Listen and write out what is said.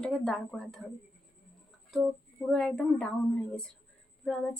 এটাকে দাঁড় করাতে হবে। তো পুরো একদম ডাউন হয়ে গেছিলো পুরো আমার।